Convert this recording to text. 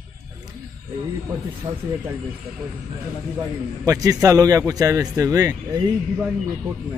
यही 25 साल से ये चाय बेचता है, 25 साल दीवानी में। 25 साल हो गया आपको चाय बेचते हुए? यही दीवानी में, कोर्ट में।